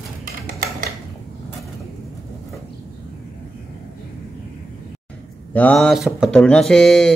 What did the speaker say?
Ya sebetulnya sih